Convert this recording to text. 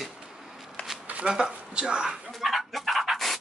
Rafa, ja.